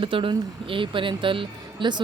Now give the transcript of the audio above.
तोडून येईपर्यंत लसूण.